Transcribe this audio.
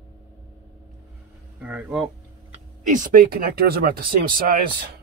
All right, well, these spade connectors are about the same size.